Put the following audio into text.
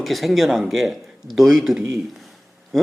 이렇게 생겨난 게 너희들이.